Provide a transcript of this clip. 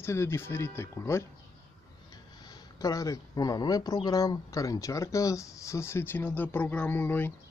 De diferite culori, care are un anume program, care încearcă să se țină de programul lui.